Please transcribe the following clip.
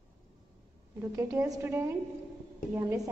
Look at here student, ये हमने।